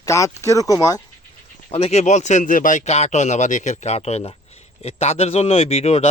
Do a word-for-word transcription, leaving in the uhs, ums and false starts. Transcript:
কাঠ কীরকম হয়? অনেকে বলছেন যে ভাই কাঠ হয় না বা রেকের কাঠ হয় না, এ তাদের জন্য এই ভিডিওটা।